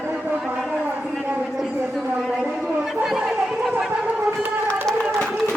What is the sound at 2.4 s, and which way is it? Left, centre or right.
Chatter, centre.